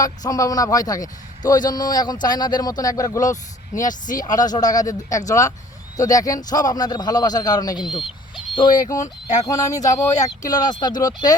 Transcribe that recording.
সম্ভাবনা ভয় থাকে। তো ওই জন্য এখন চায়নাদের মতন একবার গ্লোভস নিয়ে আসছি 250 টাকা দিয়ে এক জোড়া। তো দেখেন সব আপনাদের ভালোবাসার কারণে কিন্তু। তো এখন আমি যাব 1 কিলো রাস্তা দূরত্বে।